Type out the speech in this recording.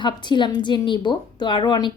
ভাবছিলাম যে নিব, তো আরও অনেক।